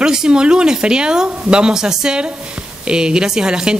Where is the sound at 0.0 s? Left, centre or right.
Centre.